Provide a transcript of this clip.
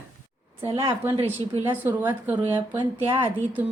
चला आपण रेसिपीला सुरुवात करूया, पण त्याआधी तुम्ही.